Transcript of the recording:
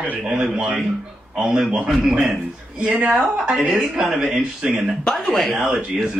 Only one wins. You know? I mean, It is kind of an interesting By the way, analogy, isn't